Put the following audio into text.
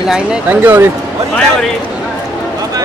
Thank you Orry.